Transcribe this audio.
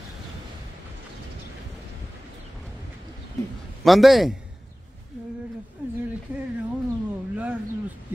Mande. De repente le quiere a uno doblar los.